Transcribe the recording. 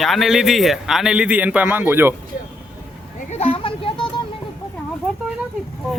આને લીધી છે, આને લીધી, એન પાસે માંગો જો. મેં કીધું આમન કહેતો હતો ને, મેં કીધું પછી સાંભળતોય નથી.